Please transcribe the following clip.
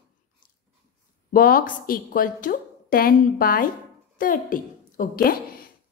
Box equal to 10 by 30. Okay.